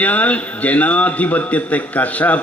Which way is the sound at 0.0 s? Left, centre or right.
Left.